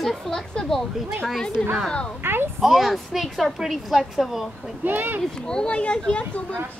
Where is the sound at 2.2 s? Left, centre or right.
Right.